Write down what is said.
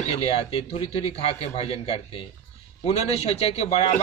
के लिए आते, थोड़ी थोड़ी खा के भजन करते हैं। उन्होंने सोचा कि बड़ा।